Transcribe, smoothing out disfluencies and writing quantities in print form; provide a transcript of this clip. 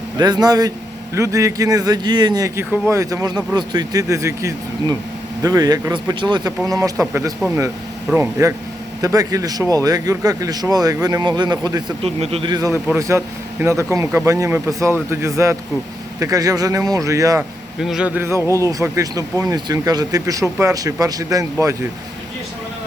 Десь навіть люди, які не задіяні, які ховаються, можна просто йти десь в якісь, ну, диви, як розпочалася повномасштабка, десь помни, Ром, як тебе кілішувало, як Юрка кілішувало, як ви не могли знаходитися тут, ми тут різали поросят і на такому кабані ми писали тоді зетку. Ти кажеш, я вже не можу, він вже відрізав голову фактично повністю, він каже, ти пішов перший, перший день з батьком. Тоді ще мене.